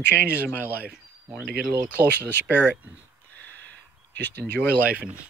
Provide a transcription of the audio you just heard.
Changes in my life. Wanted to get a little closer to spirit and just enjoy life and